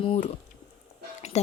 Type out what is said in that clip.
3.